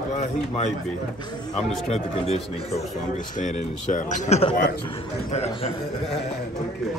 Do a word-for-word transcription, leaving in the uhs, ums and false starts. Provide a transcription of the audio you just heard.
Well, he might be. I'm the strength and conditioning coach, so I'm just standing in the shadows kind of watching.